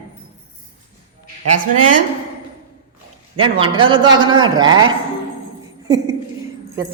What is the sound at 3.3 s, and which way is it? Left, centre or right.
A man's voice, centre.